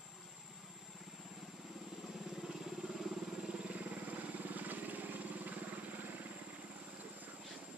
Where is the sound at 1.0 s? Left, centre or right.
Centre.